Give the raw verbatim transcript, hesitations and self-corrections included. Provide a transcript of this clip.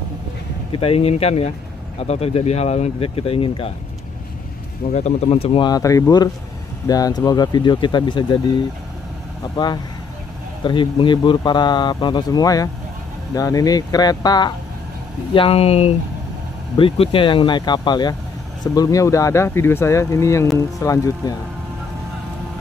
kita inginkan ya, atau terjadi hal-hal yang tidak kita inginkan. Semoga teman-teman semua terhibur dan semoga video kita bisa jadi apa terhibur, menghibur para penonton semua ya. Dan ini kereta yang berikutnya yang naik kapal ya. Sebelumnya udah ada video saya, ini yang selanjutnya.